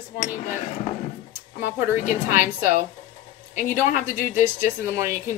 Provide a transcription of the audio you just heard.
This morning, but I'm on Puerto Rican time, so. And you don't have to do this just in the morning. You can